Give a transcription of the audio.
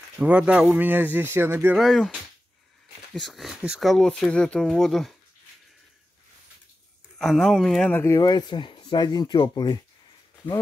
Вода у меня здесь, я набираю из колодца, из этого воду. Она у меня нагревается за день теплой. Но